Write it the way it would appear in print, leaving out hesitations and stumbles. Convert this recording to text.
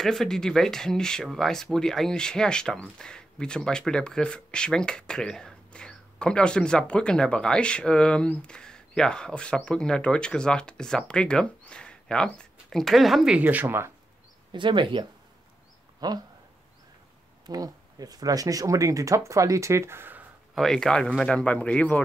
Begriffe, die die Welt nicht weiß, wo die eigentlich herstammen. Wie zum Beispiel der Begriff Schwenkgrill. Kommt aus dem Saarbrückener Bereich. Ja, auf Saarbrückener Deutsch gesagt, Saarbrigge. Ja, einen Grill haben wir hier schon mal. Den sehen wir hier. Ja. Jetzt vielleicht nicht unbedingt die Top-Qualität, aber egal, wenn wir dann beim Rewe